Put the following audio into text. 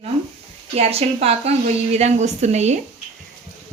ఈ అరిసెల పాకం ఈ విధంగా వస్తున్నాయి.